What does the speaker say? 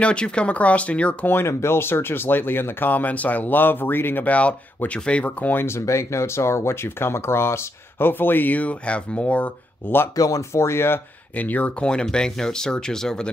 Note you've come across in your coin and bill searches lately in the comments. I love reading about what your favorite coins and banknotes are, what you've come across. Hopefully you have more luck going for you in your coin and banknote searches over the